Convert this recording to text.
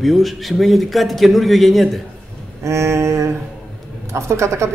Σημαίνει ότι κάτι καινούριο γεννιέται. Αυτό κατά κάποιο